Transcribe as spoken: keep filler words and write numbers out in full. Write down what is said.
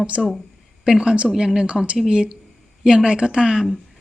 บสุข เป็นความสุขอย่างหนึ่งของชีวิต อย่างไรก็ตาม